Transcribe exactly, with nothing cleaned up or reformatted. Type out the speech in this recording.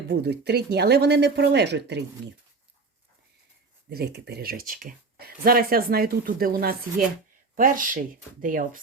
Будуть три дні, але вони не пролежуть три дні. Диви, які пиріжечки. Зараз я знайду тут, де у нас є перший, де я.